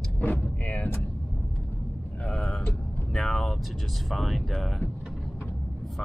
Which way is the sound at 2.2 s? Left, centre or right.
Centre.